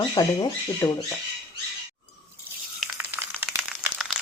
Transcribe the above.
കടുക് ഇട്ട് കൊടുക്കാം.